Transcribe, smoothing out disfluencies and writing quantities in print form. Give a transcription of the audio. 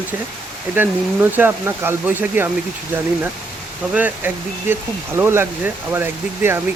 এটা নিম্নচাপ না কালবৈশাখী আমি কিছু জানি না, তবে একদিক দিয়ে খুব ভালোও লাগছে, আবার একদিক দিয়ে আমি।